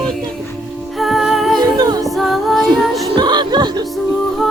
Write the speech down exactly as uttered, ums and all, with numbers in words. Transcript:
Гей, залаєш з.